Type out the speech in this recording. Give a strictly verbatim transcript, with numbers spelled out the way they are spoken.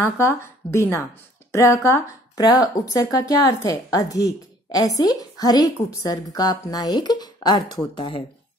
का बिना, प्र का प्र उपसर्ग का क्या अर्थ है? अधिक। ऐसे हर एक उपसर्ग का अपना एक अर्थ होता है।